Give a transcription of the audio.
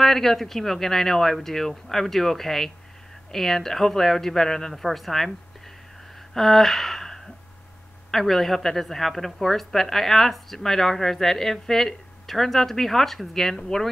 I had to go through chemo again, I know I would do okay. And hopefully I would do better than the first time. I really hope that doesn't happen, of course. But I asked my doctor, I said, if it turns out to be Hodgkin's again, what are we